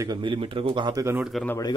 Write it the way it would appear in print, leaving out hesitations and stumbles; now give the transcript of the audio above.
Millimetre को कहाँ पे कन्वर्ट करना पड़ेगा?